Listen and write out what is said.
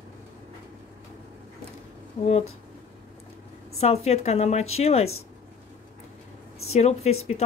Вот. Салфетка намочилась. Сироп весь впитался.